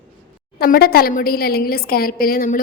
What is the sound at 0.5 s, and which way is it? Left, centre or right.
A woman's voice, left.